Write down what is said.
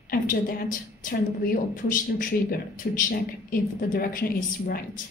After that, turn the wheel or push the trigger to check if the direction is right.